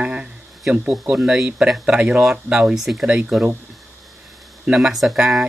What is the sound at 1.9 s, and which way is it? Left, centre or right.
Speech, right.